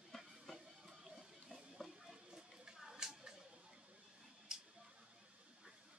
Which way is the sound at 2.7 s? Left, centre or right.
Centre.